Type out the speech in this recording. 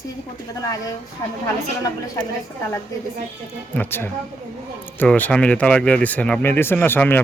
প্রতিবেদন আগে স্বামী ভালো ছিল না বলে স্বামীর তালাক দিয়ে দিয়েছি। আচ্ছা, তো স্বামীর তালাক দিয়ে দিচ্ছেন, আপনি দিচ্ছেন না স্বামী?